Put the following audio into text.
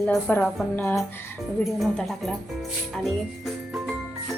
परवा पण व्हिडिओ नव्हता टाकला आणि.